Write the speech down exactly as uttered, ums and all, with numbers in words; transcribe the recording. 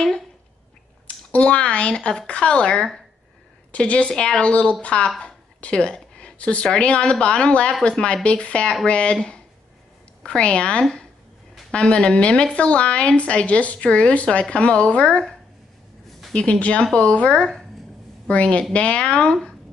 Line of color to just add a little pop to it. So starting on the bottom left with my big fat red crayon, I'm gonna mimic the lines I just drew. So I come over, you can jump over, bring it down.